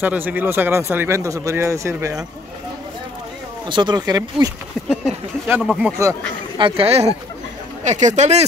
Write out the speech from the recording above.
A recibir los sagrados alimentos, se podría decir, vea. Nosotros queremos... Uy, ya no vamos a caer. Es que está listo.